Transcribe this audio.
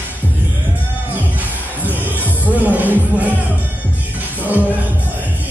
Look at that reflex.